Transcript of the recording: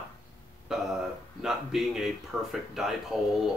not being a perfect dipole